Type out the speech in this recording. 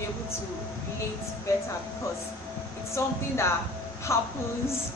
Able to relate better because it's something that happens.